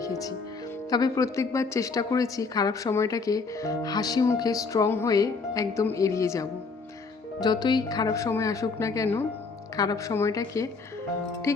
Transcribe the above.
দেখেছি। তবে প্রত্যেকবার চেষ্টা করেছি খারাপ সময়টাকে হাসি মুখে স্ট্রং হয়ে একদম এড়িয়ে যাব। যতই খারাপ সময় আসুক না কেন, খারাপ সময়টাকে ঠিক।